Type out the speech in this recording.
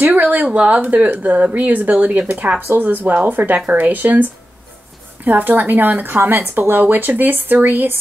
Do really love the reusability of the capsules as well for decorations. You'll have to let me know in the comments below which of these three